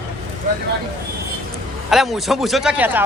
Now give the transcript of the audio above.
અરે મૂછો મૂછો ચો ખેંચા.